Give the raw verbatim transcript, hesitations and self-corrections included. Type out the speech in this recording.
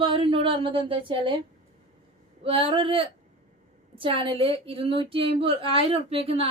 അപ്പൊ അവരെന്നോട് പറഞ്ഞത് എന്താ വെച്ചാല്, വേറൊരു ചാനല് ഇരുന്നൂറ്റി അമ്പത് ആയിരം ഉറുപ്പ്യക്ക്.